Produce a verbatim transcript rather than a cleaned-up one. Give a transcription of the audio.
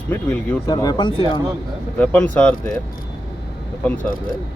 Meet will give. Sir, weapons? Weapons are there, weapons are there.